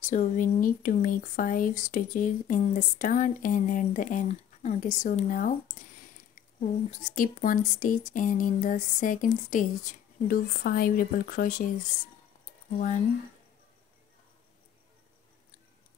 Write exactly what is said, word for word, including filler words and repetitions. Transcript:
So we need to make five stitches in the start and at the end. Okay, so now skip one stitch and in the second stitch do five double crochets. One,